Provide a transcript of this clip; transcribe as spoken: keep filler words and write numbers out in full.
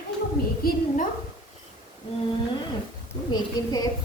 ให้ลูกหมีกินเนาะ อืมลูกหมีกิน เค เอฟ